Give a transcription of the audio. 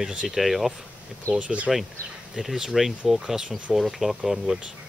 Emergency day off. It pours with rain. There is rain forecast from 4 o'clock onwards.